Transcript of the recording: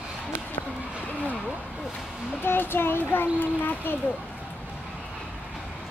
私は이거는なってる。